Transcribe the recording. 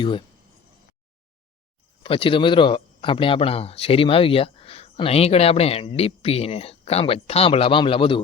હોય. પછી તો મિત્રો, આપણે આપણા શેરીમાં આવી ગયા અને અહીં કણે આપણે ડીપી ને કામકાજ, થાંભલા બાંભલા બધું.